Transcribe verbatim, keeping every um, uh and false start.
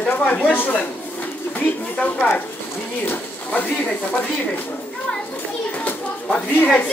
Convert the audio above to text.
Давай, больше бить, не толкать. Денис, подвигайся, подвигайся. Подвигайся.